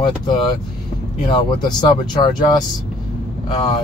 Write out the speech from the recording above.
What the sub would charge us.